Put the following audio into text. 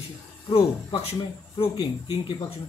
Pro पक्ष में, pro king, king के पक्ष में।